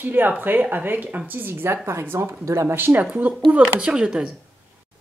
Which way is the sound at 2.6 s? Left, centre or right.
Right.